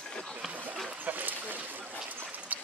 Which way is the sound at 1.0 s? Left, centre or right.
Right.